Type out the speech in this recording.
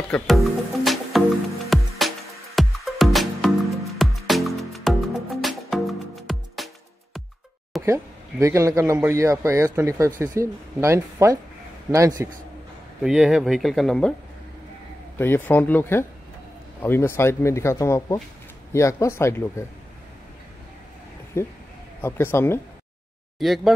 करते हैं। Okay, vehicle का नंबर ये आपका AS25 CC 9596। तो ये है व्हीकल का नंबर। तो ये फ्रंट लुक है, अभी मैं साइड में दिखाता हूँ आपको। ये आपका साइड लुक है, देखिए आपके सामने। ये एक बार।